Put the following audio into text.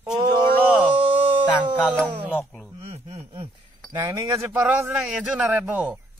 Chujorlo. Tangka longlok lo. Nangning kacheparong si nang eju naret bo.